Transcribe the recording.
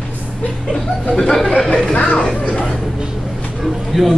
You don't.